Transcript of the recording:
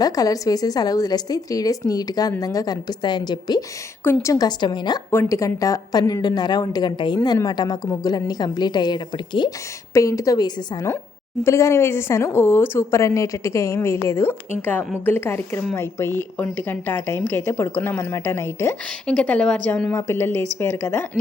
Colours వేసేసి అలా వదిలేస్తే 3 డేస్ నీట్గా అందంగా కనిపిస్తాయని చెప్పి కొంచెం కష్టమైన 1 గంట, 12:30 1 గంట అయిందనమాట మాకు ముగ్గులన్నీ కంప్లీట్ అయ్యేటప్పటికి. పెయింట్తో వేసేసాను, సింపుల్గానే వేసేసాను. ఓ సూపర్ అనేటట్టుగా ఏం వేయలేదు. ఇంకా ముగ్గుల కార్యక్రమం అయిపోయి 1 గంట ఆ టైంకి అయితే పడుకున్నాం అనమాట నైట్. ఇంకా తెల్లవారుజామున మా పిల్లలు లేచిపోయారు కదా.